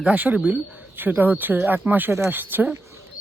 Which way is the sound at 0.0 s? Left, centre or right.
Right.